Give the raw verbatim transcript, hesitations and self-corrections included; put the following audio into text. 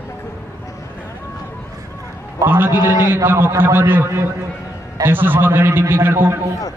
पहला की लेने का मौका पर एसएस बरगाड़ी टीम के खिलाड़ी को।